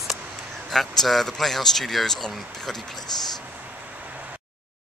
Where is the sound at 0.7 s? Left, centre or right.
Centre.